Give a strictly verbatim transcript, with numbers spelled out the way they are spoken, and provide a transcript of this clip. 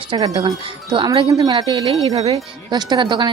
টাকার দোকান। তো আমরা কিন্তু মেলাতে এলেই এইভাবে দশ টাকার দোকানে।